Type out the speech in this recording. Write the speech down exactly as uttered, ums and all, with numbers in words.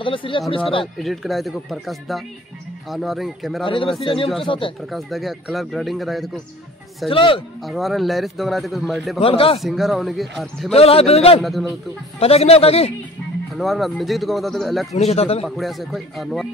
और नोआ एडिट कनाय को प्रकाश दा और नोआ रे कैमरा रे संजू और प्रकाश दा के कलर ग्रेडिंग कदा को संजू और नोआ रे लिरिक्स दो कनाय को मर्डे बकला सिंगर उनके और फेमस सिंगर कनाय को पता कि मैं काकी। और नोआ रे म्यूजिक दो को एलेक्स उनी के पाकुड़िया से कोई और नोआ।